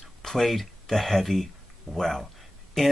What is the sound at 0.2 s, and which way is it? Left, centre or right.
Speech, centre.